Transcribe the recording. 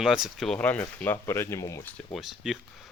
12 кг на передньому мості. Ось їх.